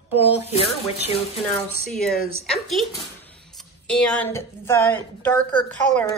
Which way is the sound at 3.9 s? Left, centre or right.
Centre.